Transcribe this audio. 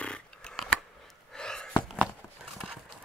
(no speech)